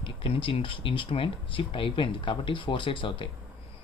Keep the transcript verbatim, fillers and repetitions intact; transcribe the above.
ఇక్కడ నుంచి instrument shift అయిపోయింది కాబట్టి ఫోర్ సైడ్స్ అవుతాయి.